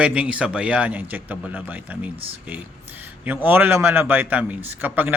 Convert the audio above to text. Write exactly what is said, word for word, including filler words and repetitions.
Pwedeng isabay yan, yung injectable na vitamins. Okay? Yung oral naman na vitamins, kapag